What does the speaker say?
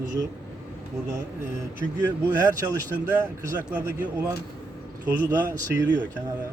Burada çünkü bu her çalıştığında kızaklardaki olan tozu da sıyırıyor kenara.